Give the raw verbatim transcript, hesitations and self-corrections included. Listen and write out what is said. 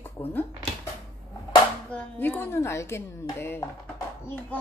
그거는? 이거는 이거는 알겠는데. 이거.